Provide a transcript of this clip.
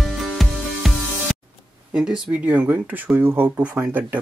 In this video, I'm going to show you how to find the